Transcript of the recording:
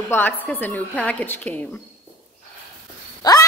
Box because a new package came.